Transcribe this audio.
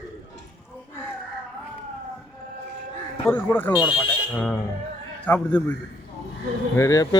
ஒரு கூட கீழே ஓட மாட்டேன். சாப்பிட்டு தான் போயிடுவேன். நிறைய பேர்.